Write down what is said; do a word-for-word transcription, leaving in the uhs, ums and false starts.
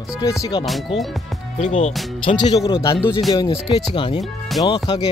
스크래치가 많고 그리고 전체적으로 난도질 되어 있는 스크래치가 아닌 명확하게.